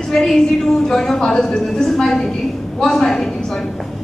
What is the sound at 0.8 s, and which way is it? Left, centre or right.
Speech, centre.